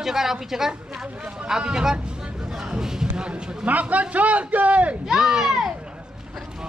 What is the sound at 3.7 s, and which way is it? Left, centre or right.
A man's voice, right.